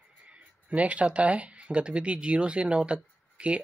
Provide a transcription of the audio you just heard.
Next आता है गतिविधि 0 से 9 तक के।